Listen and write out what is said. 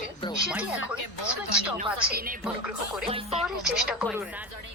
सेटी এখন switch off আছে। अनुग्रह করে পরে চেষ্টা করুন।